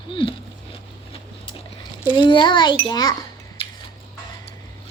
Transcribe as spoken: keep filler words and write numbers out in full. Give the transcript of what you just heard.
เนื้อมาอีกแล้ว